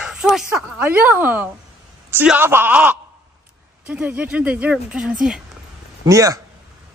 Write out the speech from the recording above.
说啥呀？加法。真得劲，真得劲，别生气。念。